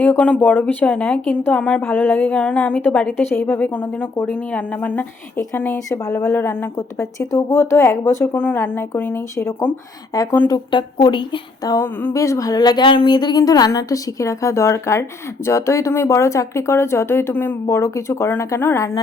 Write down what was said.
কোনো বড় বিষয় নয়, কিন্তু আমার ভালো লাগে, কেননা আমি তো বাড়িতে সেইভাবে কোনোদিনও করিনি রান্নাবান্না। এখানে এসে ভালো ভালো রান্না করতে পারছি। তবুও তো এক বছর কোনো রান্নাই করিনি সেরকম, এখন টুকটাক করি, তাও বেশ ভালো লাগে। আর মেয়েদের কিন্তু রান্নাটা শিখে রাখা দরকার। যতই তুমি বড় চাকরি করো, যতই তুমি বড় কিছু করো না কেন, রান্না।